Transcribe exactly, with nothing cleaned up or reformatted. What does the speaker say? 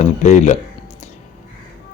പറഞ്ഞിട്ടേയില്ല.